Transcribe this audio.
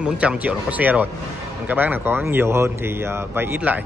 400 triệu là có xe rồi. Còn các bác nào có nhiều hơn thì vay ít lại.